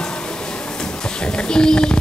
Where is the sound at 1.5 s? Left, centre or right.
Centre.